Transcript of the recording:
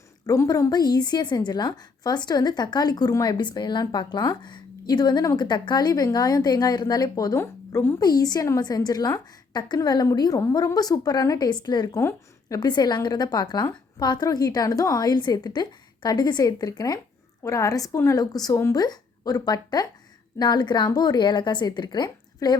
ரொம்ப ரொம்ப ஈஸியாக செஞ்சிடலாம். ஃபர்ஸ்ட்டு வந்து தக்காளி குருமா எப்படி செய்யலாம்னு பார்க்கலாம். இது வந்து நமக்கு தக்காளி, வெங்காயம், தேங்காய் இருந்தாலே போதும். ரொம்ப ஈஸியாக நம்ம செஞ்சிடலாம். டக்குன்னு வேலை முடியும். ரொம்ப ரொம்ப சூப்பரான டேஸ்ட்டில் இருக்கும். எப்படி செய்யலாங்கிறத பார்க்கலாம். பாத்திரம் ஹீட் ஆனதும் ஆயில் சேர்த்துட்டு கடுகு சேர்த்துருக்கிறேன். ஒரு அரை ஸ்பூன் அளவுக்கு சோம்பு, ஒரு பட்டை, 4 கிராம்பு, ஒரு ஏலக்காய் சேர்த்துருக்கிறேன்.